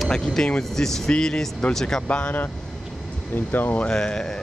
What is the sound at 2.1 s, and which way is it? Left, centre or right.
Speech, left.